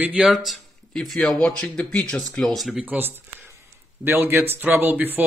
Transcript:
Vineyard if you are watching the peaches closely, because they'll get trouble before.